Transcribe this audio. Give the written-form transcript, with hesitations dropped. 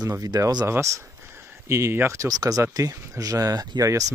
Відео за вас. І я хотів сказати, же я єсм